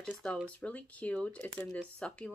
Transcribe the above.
I just thought it was really cute. It's in this succulent.